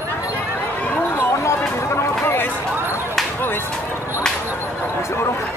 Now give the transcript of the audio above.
Wis. Wis. Wis urung.